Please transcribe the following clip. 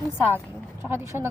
Yung saging. Tsaka di siya.